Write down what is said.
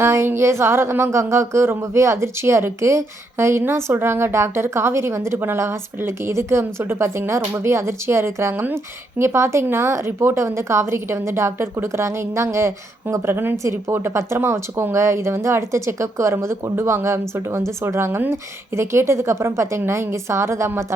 இங்கே சாரதமாக கங்காவுக்கு ரொம்பவே அதிர்ச்சியாக இருக்குது. என்ன சொல்கிறாங்க டாக்டர், காவேரி வந்துட்டு போனால ஹாஸ்பிட்டலுக்கு எதுக்கு அப்படின்னு சொல்லிட்டு பார்த்தீங்கன்னா ரொம்பவே அதிர்ச்சியாக இருக்கிறாங்க. இங்கே பார்த்தீங்கன்னா ரிப்போர்ட்டை வந்து காவேரி கிட்ட வந்து டாக்டர் கொடுக்குறாங்க. இந்தாங்க உங்கள் ப்ரெக்னன்சி ரிப்போர்ட்டை பத்திரமா வச்சுக்கோங்க, இதை வந்து அடுத்த செக்கப்புக்கு வரும்போது கொண்டு வாங்க அப்படின்னு சொல்லிட்டு வந்து சொல்கிறாங்க. இதை கேட்டதுக்கப்புறம் பார்த்தீங்கன்னா இங்கே சாரதாம்மா.